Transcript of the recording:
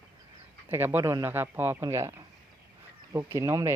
แต่ก็บ่โดนหรอกครับเพราะว่าเพิ่นก็ ลุกกินนมได้